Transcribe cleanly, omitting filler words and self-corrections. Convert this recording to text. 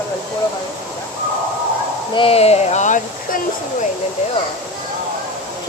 한번 보러 가겠습니다. 네, 아주 큰 수로에 있는데요.